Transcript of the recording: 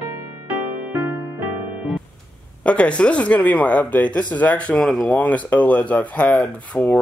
Okay, so this is going to be my update. This is actually one of the longest OLEDs I've had for